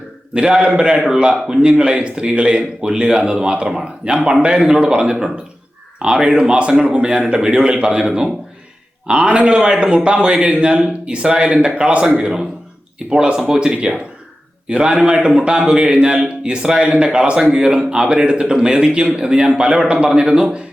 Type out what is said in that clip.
നിരാലംബരായിട്ടുള്ള കുഞ്ഞുങ്ങളെയും സ്ത്രീകളെയും കൊല്ലുക എന്നത് മാത്രമാണ്. ഞാൻ പണ്ടേ നിങ്ങളോട് പറഞ്ഞിട്ടുണ്ട്, 6-7 മാസങ്ങൾക്ക് മുമ്പ് ഞാൻ എന്റെ വീഡിയോകളിൽ പറഞ്ഞിരുന്നു, ആണുങ്ങളുമായിട്ട് മുട്ടാൻ പോയി കഴിഞ്ഞാൽ ഇസ്രായേലിന്റെ കളസം കീറുമെന്ന്. ഇപ്പോൾ അത് സംഭവിച്ചിരിക്കുകയാണ്. ഇറാനുമായിട്ട് മുട്ടാൻ പോയി കഴിഞ്ഞാൽ ഇസ്രായേലിന്റെ കളസം കീറും, അവരെടുത്തിട്ട് മെതിക്കും എന്ന് ഞാൻ പലവട്ടം പറഞ്ഞിരുന്നു.